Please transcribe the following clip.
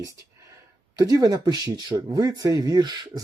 Тоді ви напишіть, що ви цей вірш.